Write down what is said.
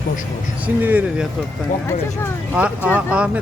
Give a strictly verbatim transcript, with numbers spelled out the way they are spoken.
Boş boş. Şimdi verir ya toptan ya. Acaba A- A- Ahmet.